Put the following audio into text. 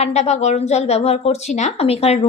ঠান্ডা বা গরম জল ব্যবহার করছি না, আমি এখানে।